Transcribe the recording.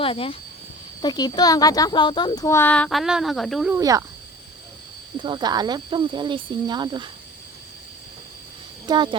Thiab. Tag kis tuaj nqa rab hlau tuaj nthua qab lawj no kom du lug yom. Nthua kom av liab ploog thiab li xis nyob dua. Coj cov.